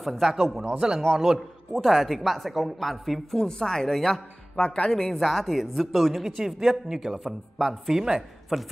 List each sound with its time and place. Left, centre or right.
0.0 s a man's voice: centre
3.3 s speech: centre
4.6 s speech: centre
4.9 s speech: centre